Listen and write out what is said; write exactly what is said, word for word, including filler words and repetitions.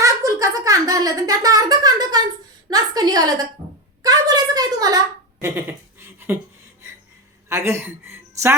कुलकाचा कांदा आणला तर त्यातला अर्धा कांदा कां नासका निघाला तर काय बोलायचं काय तुम्हाला? अगं.